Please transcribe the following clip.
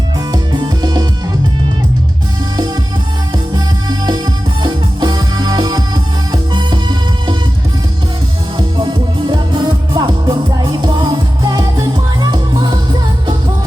หากว่าคุณรักปักดวงใจปองแต่จะมานั่งมองฉันก็คง